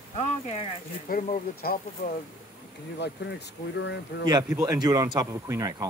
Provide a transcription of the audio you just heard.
Oh, okay, I got you. Can you put them over the top of a? Can you like put an excluder in? Put it Yeah, people, and do it on top of a queenright colony.